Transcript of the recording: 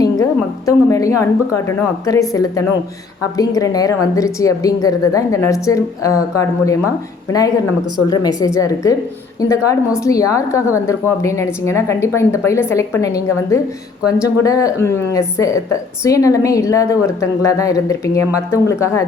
நீங்கள் மற்றவங்க மேலேயும் அன்பு காட்டணும், அக்கறை செலுத்தணும் அப்படிங்கிற நேரம் வந்துருச்சு அப்படிங்கிறத தான் இந்த நர்ச்சர் கார்டு மூலயமா விநாயகர் நமக்கு சொல்கிற மெசேஜாக இருக்குது. இந்த கார்டு மோஸ்ட்லி யாருக்காக வந்திருக்கும் அப்படின்னு நினச்சிங்கன்னா, கண்டிப்பாக இந்த பையில செலக்ட் பண்ண நீங்கள் வந்து கொஞ்சம் கூட சுயநலமே இல்லாத ஒருத்தங்களாக தான் இருந்திருப்பீங்க. மற்றவங்களுக்காக.